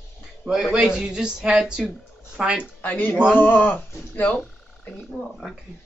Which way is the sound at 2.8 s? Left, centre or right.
Left.